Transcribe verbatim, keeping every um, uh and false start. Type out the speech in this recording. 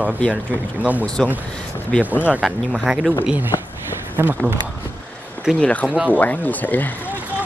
Rồi bây giờ chuyển, chuyển qua mùa xuân thì bây giờ vẫn là lạnh, nhưng mà hai cái đứa quỷ này, này nó mặc đồ cứ như là không có vụ án gì xảy ra.